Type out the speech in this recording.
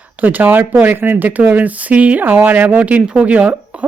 তো যাওয়ার পর এখানে দেখতে পাবেন C our about info কি।